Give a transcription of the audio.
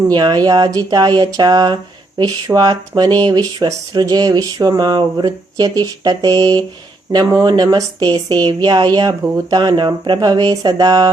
न्यायाजिताय च। विश्वात्मने विश्वसृजे विश्वमावृत्य तिष्ठते। नमो नमस्ते सेव्याय भूतानां प्रभवे सदा।